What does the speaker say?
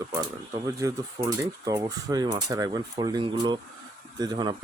পারবেন। তবে যেহেতু ফোল্ডিং, তো অবশ্যই মাথায় রাখবেন ফোল্ডিংগুলোতে যখন আপনি